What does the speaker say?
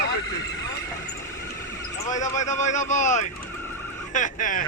Dawaj, dawaj, dawaj, dawaj!